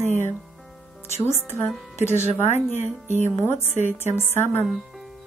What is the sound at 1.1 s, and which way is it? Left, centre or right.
Speech, left.